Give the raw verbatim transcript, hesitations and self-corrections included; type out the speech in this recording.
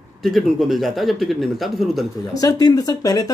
Ticket उनको मिल जाता है। जब टिकट नहीं मिलता तो फिर वो दलित हो जाता है। सर, तीन दशक पहले तक।